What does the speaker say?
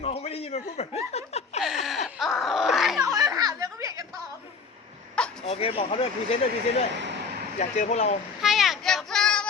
น้องไม่ได้ยินมันพูดแบบนี้ โอ้ยเราถามเลยก็ไม่อยากจะตอบ โอเคบอกเขาด้วย present ด้วย present ด้วย อยากเจอพวกเรา ถ้าอยากเจอพวก